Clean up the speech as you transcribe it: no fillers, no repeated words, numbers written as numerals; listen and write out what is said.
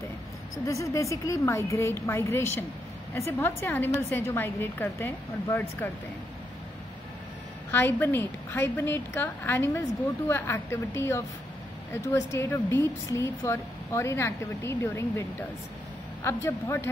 हैं। So this is basically migration. ऐसे बहुत से एनिमल्स हैं जो माइग्रेट करते हैं और बर्ड्स करते हैं। हाइबरनेट, हाइबरनेट का animals go to a state of deep sleep और inactivity during winters. अब जब बहुत